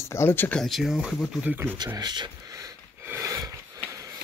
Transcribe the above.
Ale czekajcie, ja mam chyba tutaj klucze jeszcze.